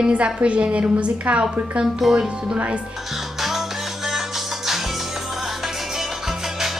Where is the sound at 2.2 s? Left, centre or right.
Right.